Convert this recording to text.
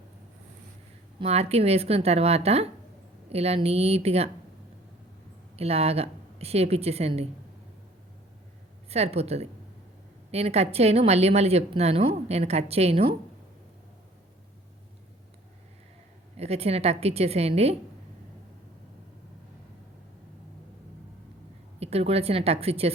Marking వేసుకున్న తర్వాత ఇలా నీట్గా ఇలాగా షేప్ ఇచ్చేసేయండి, సరిపోతుంది. నేను కట్ చేయను, మళ్ళీ మళ్ళీ చెప్తున్నాను, నేను కట్ చేయను. ఇక చిన్న టక్ ఇచ్చేసేయండి. ఇక్కడ కూడా చిన్న టక్స్ ఇచ్చేసి.